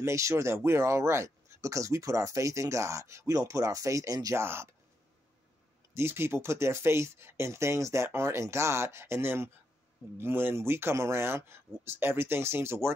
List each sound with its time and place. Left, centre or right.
0.0 s speech: right
4.4 s speech: right
5.9 s speech: right